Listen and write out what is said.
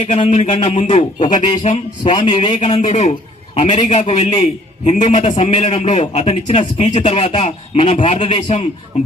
వివేకానందుని కన్నా ముందు ఒక దేశం, స్వామి వివేకానందుడు అమెరికాకు వెళ్లి హిందూ మత సమ్మేళనంలో అతనిచ్చిన స్పీచ్ తర్వాత మన భారతదేశం.